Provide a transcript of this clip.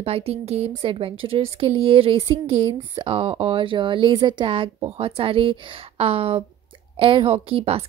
Biting games adventurers के लिए, racing games और लेज़र टैग, बहुत सारे एयर हॉकी,